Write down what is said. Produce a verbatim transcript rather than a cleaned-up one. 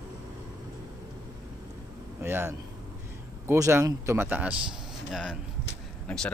Ayan. Kusang tumataas. Ayan. Nagsara.